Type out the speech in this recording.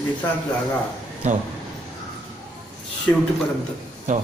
जागा शेवटपर्यंत.